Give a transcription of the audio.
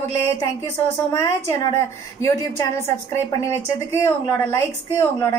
Thank you so so much. என்னோட YouTube channel subscribe பண்ணி வச்சதுக்கு, உங்களோட லைக்ஸ்க்கு, உங்களோட